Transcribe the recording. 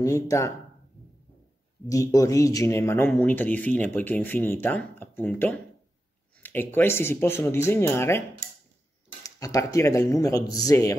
Munita di origine ma non munita di fine, poiché infinita, appunto, e questi si possono disegnare a partire dal numero 0.